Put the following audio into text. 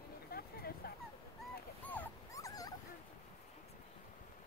You need socks or no socks? Because you might get sand.